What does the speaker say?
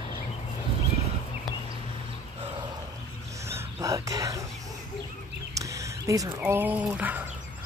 Look, these are old.